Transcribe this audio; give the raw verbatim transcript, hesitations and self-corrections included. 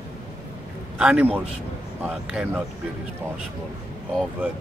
Animals uh, cannot be responsible of uh,